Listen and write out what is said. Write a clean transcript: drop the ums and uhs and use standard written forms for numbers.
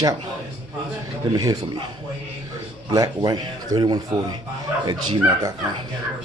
Out. Let me hear from you. blackwhite3140@gmail.com.